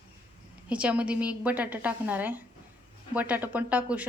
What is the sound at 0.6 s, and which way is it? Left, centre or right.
A woman's voice, centre.